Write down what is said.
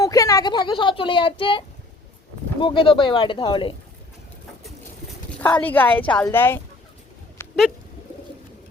মুখে নাকে ফাঁকে সব চলে যাচ্ছে, বকে দেবো এবারে তাহলে। খালি গায়ে চাল দেয়। ধুৎ।